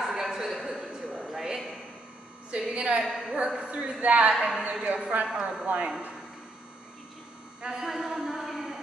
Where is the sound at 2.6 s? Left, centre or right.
Centre.